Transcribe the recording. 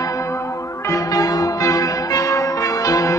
(no speech)